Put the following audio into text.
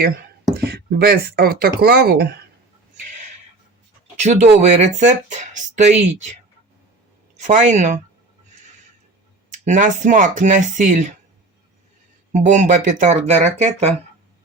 Без автоклаву. Чудовий рецепт, стоїть файно. На смак, на сіль. Бомба, петарда, ракета.